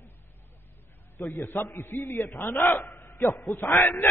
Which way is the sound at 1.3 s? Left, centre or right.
Left.